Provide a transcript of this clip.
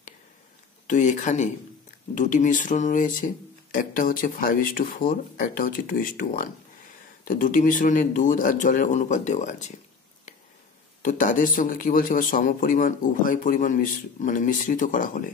তো এখানে দুটি মিশ্রণ রয়েছে, একটা হচ্ছে 5:4, একটা হচ্ছে 2:1। তো দুটি মিশ্রণের দুধ আর জলের অনুপাত দেওয়া আছে। তো তাদের সঙ্গে কি বলছে, এবার সমপরিমাণ উভয় পরিমাণ মানে মিশ্রিত করা হলে।